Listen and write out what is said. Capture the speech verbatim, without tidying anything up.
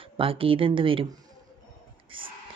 ബാക്കി ഇതെന്ത് വരും?